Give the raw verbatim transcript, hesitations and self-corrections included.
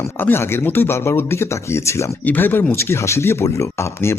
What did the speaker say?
আমি আগের মতোই বারবার ওর দিকে তাকিয়েছিলাম। ইভা এবার মুচকি হাসি দিয়ে বলল, আপনি।